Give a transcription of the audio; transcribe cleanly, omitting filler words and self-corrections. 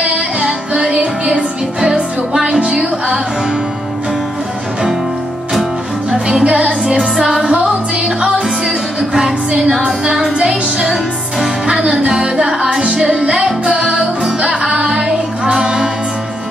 But it gives me thrills to wind you up. My fingertips are holding on to the cracks in our foundations, and I know that I should let go, but I can't.